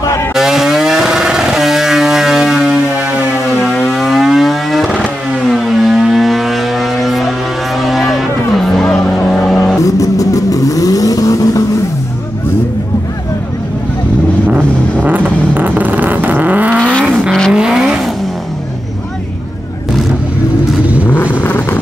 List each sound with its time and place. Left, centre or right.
0.3 s vehicle: centre
3.8 s a sound: centre
5.5 s vehicle: centre
9.8 s vehicle: left
15.0 s vehicle: right
17.5 s vehicle: centre
21.4 s vehicle: left